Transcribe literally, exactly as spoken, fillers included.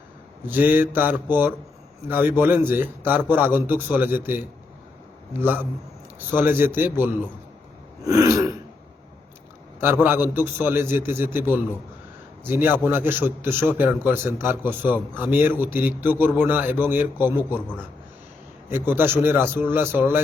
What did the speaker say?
যে তারপর রাবি বলেন যে তারপর আগন্তুক চলে যেতে চলে যেতে বলল। তারপর আগন্তুক চলে যেতে যেতে বলল, যিনি আপনাকে সত্যসহ প্রেরণ করেছেন তার কসম, আমি এর অতিরিক্ত করব না এবং এর কমও করব না। এ কথা শুনে রাসূলুল্লাহ সাল্লাল্লাহু।